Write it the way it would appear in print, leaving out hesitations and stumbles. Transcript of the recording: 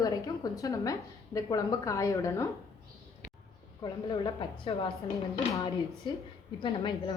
வரைக்கும் கொஞ்சம் நம்ம இந்த குழம்பு காய விடணும். குழம்புல உள்ள பச்சை வாசனை வந்து மாறிடுச்சு. இப்போ நம்ம இதில்